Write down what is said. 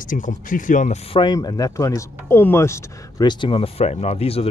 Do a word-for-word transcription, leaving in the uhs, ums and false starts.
Resting completely on the frame, and that one is almost resting on the frame. Now these are the